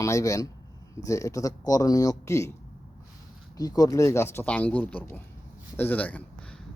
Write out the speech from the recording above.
জানাইবেন যে এটাতে করণীয় কি, কি করলে এই গাছটাতে আঙ্গুর ধরবো। এই যে দেখেন।